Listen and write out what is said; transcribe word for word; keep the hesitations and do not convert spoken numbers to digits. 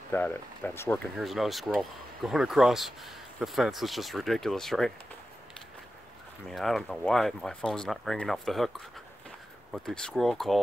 that it that it's working. Here's another squirrel going across the fence. It's just ridiculous, right? I mean, I don't know why my phone's not ringing off the hook with these squirrel calls.